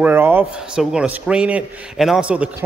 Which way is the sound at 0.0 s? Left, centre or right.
Centre.